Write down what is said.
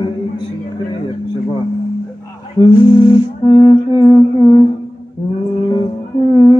Aici în creier ceva.